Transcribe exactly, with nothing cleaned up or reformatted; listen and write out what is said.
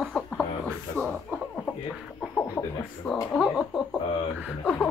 Uh, go to Tesla. Yeah. Hit the next one. Yeah. Uh, hit the next one.